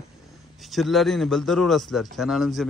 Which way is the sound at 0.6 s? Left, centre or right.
Centre.